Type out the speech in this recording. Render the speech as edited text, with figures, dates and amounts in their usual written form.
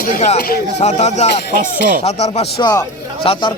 টাকা, 7500, 7500, 7।